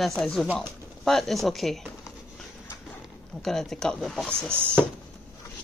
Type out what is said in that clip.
As I zoom out, but it's okay. I'm gonna take out the boxes.